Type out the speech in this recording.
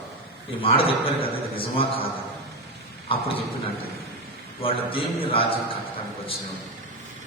ఈ మాట చెప్పారు కదా, ఇది నిజమా కాదా? అప్పుడు చెప్పినట్టు వాళ్ళు దేవుని రాజ్యం కట్టడానికి వచ్చిన.